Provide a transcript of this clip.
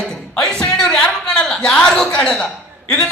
5 second ಇವ್ರು ಯಾರಿಗೂ ಕಾಣಲ್ಲ. ಯಾರಿಗೂ ಕಾಣಲ್ಲ. ಇದನ್ನ.